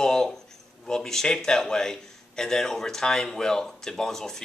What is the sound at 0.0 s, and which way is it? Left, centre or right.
A man's voice, centre.